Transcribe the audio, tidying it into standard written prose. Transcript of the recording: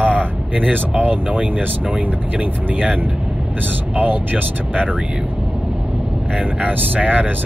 In his all-knowingness, knowing the beginning from the end, this is all just to better you. And as sad as